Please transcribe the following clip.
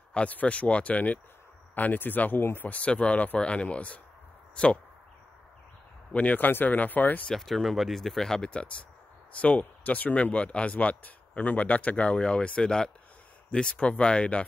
Has fresh water in it, and it is a home for several of our animals. So when you're conserving a forest, you have to remember these different habitats. So just remember, as what I remember Dr. Garway always said, that this provide a